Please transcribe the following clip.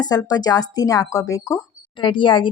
ಸ್ವಲ್ಪ ಜಾಸ್ತಿನೇ ಹಾಕೋಬೇಕು. ರೆಡಿಯಾಗಿದೆ.